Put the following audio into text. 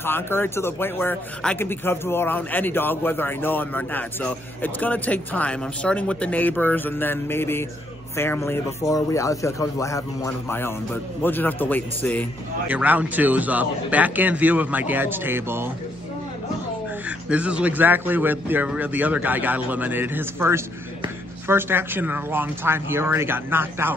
Conquer it to the point where I can be comfortable around any dog, whether I know him or not. So it's gonna take time. I'm starting with the neighbors and then maybe family before I feel comfortable having one of my own, but we'll just have to wait and see. Okay, round two is up. Back end view of my dad's table. This is exactly where the other guy got eliminated. His first action in a long time, he already got knocked out.